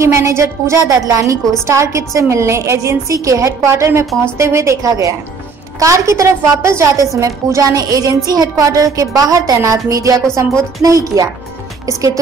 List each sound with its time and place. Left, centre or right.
0.0 s a woman's voice: right